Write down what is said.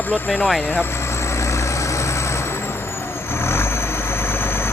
รถน้อยๆนะครับ